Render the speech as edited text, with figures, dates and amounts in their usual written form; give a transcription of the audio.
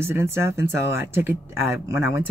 It and stuff. And so I took it when I went to